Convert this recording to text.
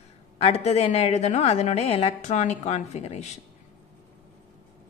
அடுத்தது என்ன எழுதணும்? அதனுடைய எலக்ட்ரானிக் கான்ஃபிகரேஷன்.